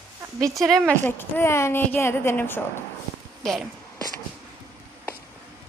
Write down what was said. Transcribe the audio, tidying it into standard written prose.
Bitiremesek de yani gene de denemiş olduk diyelim.